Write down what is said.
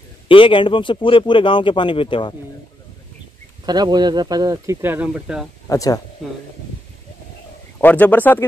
एक हैंडपंप से पूरे पूरे गांव के पानी पीते हो आप? खराब हो जाता, पता ठीक कराना पड़ता। अच्छा। और जब बरसात के